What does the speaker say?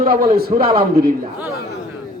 সূরা বলে সূরা আলহামদুলিল্লাহ।